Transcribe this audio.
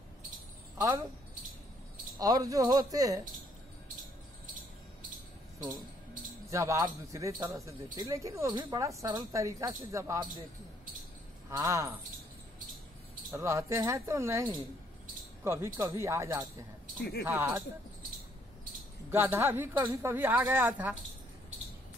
अब और जो होते तो जवाब दूसरे तरह से देते, लेकिन वो भी बड़ा सरल तरीका से जवाब देते। हाँ, रहते हैं तो नहीं, कभी कभी आ जाते हैं। अर्थात गधा भी कभी कभी आ गया था।